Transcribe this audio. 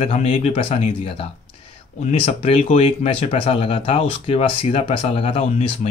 तक हमने एक भी पैसा नहीं दिया था। 19 अप्रैल को एक मैच में पैसा लगा था, उसके बाद सीधा पैसा लगा था 19 मई।